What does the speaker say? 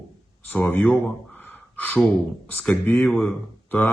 Соловйова, шоу Скабєєвої та